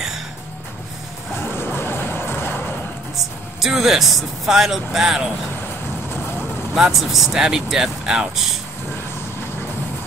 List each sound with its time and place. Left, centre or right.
1.4 s music: left
3.5 s speech: centre
6.7 s speech: centre